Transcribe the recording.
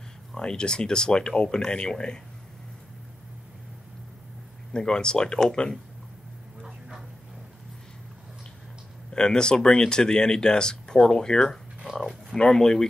You just need to select Open anyway. Then go ahead and select Open. And this will bring you to the AnyDesk portal here. Normally we